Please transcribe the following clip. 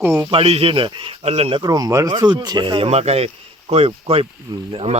ઉપાડી છે ને, એટલે નકરું મરસું જ છે. એમાં કઈ કોઈ આમાં.